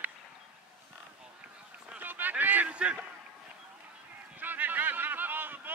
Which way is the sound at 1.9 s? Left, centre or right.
Right.